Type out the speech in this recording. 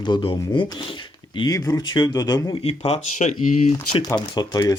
Do domu i wróciłem do domu i patrzę i czytam, co to jest.